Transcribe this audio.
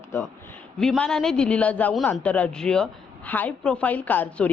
विमानाने दिल्लीला जाऊन आंतरराज्यीय high profile car चोरी.